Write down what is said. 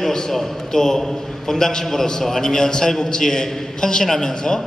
로서 또 본당 신부로서 아니면 사회복지에 헌신하면서.